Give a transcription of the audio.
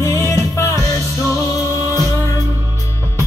In a firestorm.